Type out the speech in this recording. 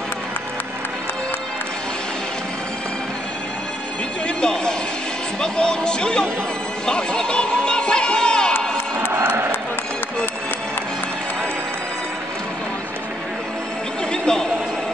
ミッドフィルダー背番号14松本昌也。ミッドフィルダー。